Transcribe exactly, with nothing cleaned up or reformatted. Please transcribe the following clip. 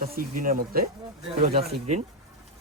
C গ্রিনের মধ্যে, ফিরোজা sea green.